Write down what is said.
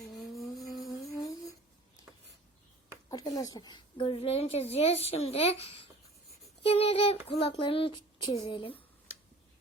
Arkadaşlar, gözlerini çizeceğiz şimdi. Yine de kulaklarını çizelim.